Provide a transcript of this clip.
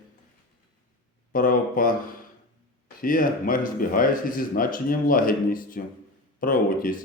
Праопафія майже збігається зі значенням лагідністю. Праотіс.